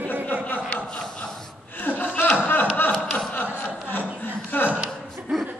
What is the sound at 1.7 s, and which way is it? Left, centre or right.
Chuckle, left.